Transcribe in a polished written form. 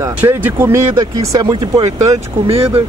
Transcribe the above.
Cheio de comida, que isso é muito importante, comida.